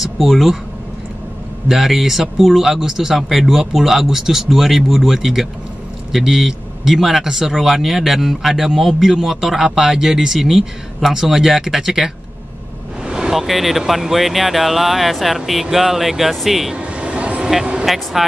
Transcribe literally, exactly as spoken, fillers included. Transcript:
Sepuluh dari sepuluh Agustus sampai dua puluh Agustus dua ribu dua puluh tiga. Jadi gimana keseruannya dan ada mobil motor apa aja di sini, langsung aja kita cek ya. Oke, di depan gue ini adalah S R tiga Legacy X H.